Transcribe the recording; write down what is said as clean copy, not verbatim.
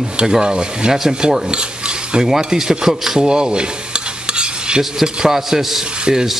The garlic, and that's important. We want these to cook slowly. This process is